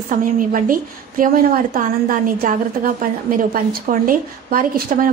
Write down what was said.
సమయం ఇవ్వండి. ప్రియమైన వారితో ఆనందాన్ని జాగ్రత్తగా మీరు పంచుకోండి. వారికి ఇష్టమైన